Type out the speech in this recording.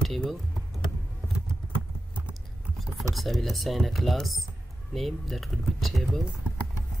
Table. So first I will assign a class name, that would be table.